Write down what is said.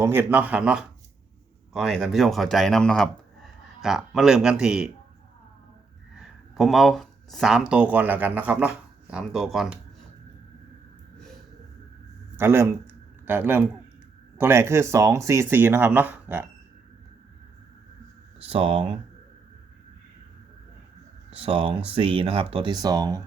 ผมเห็ดเนาะครับเนาะ ก็ให้ท่านผู้ชมเข้าใจนำเนาะครับ ก็มาเริ่มกันที่ ผมเอา3ตัวก่อนแล้วกันนะครับเนาะ3ตัวก่อน ก็เริ่มตัวแรกคือ2 4 4นะครับเนาะก็2 2 4นะครับ ตัวที่2